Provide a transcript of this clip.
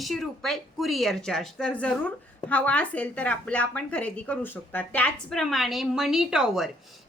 80 रुपये courier charge. तर जरूर हवा असेल तर आपल्या आपण खरेदी करू शकता. त्याचप्रमाणे मनी टॉवर.